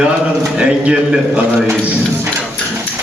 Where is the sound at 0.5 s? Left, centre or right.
Centre.